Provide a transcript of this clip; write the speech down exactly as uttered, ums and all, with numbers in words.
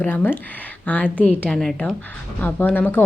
Programme ആദ്യമായിട്ടാണ് കേട്ടോ. അപ്പോൾ നമുക്ക്.